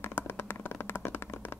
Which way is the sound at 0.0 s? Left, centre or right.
Left.